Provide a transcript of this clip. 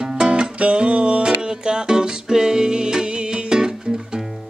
Только успей.